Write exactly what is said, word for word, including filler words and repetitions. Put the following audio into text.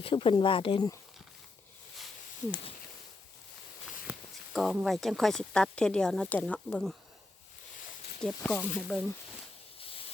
คือเพิ่นว่าเด่น อืม สิกองไว้จังค่อยสิตัดเทื่อเดียวเนาะจ้ะเนาะเบิ่ง เก็บกองให้เบิ่ง